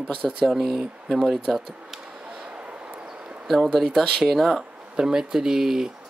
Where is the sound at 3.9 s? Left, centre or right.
Centre.